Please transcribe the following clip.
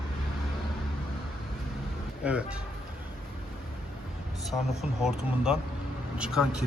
Evet. Sunroof'un hortumundan çıkan.